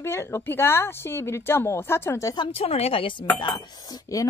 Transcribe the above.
11, 높이가 11.5, 4,000원짜리 3,000원에 가겠습니다. 얘는.